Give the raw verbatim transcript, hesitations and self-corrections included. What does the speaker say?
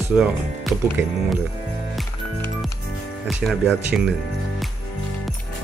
时候都不给摸的，那现在比较亲人。